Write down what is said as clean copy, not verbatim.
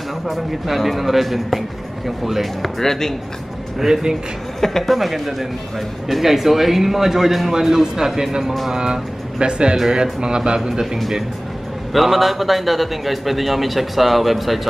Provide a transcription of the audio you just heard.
No? Parang gitna din ng red and pink yung kulay niya. Red ink. Red ink. Ito maganda din. Okay. Yan guys, so ayun yung mga Jordan 1 lows natin ng mga bestseller at mga bagong dating din. Pero madami pa tayong dadating, guys. Pwede nyo kami check sa website.